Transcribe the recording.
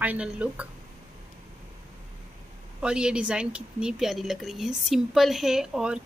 Final look. और ये design कितनी प्यारी लग रही है, सिंपल है और।